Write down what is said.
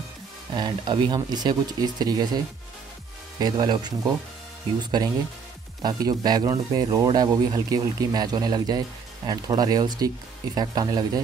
And अभी हम इसे कुछ इस तरीके से फेद वाले ऑप्शन को यूज़ करेंगे ताकि जो बैकग्राउंड पे रोड है वो भी हल्की हल्की मैच होने लग जाए एंड थोड़ा रियलिस्टिक इफेक्ट आने लग जाए।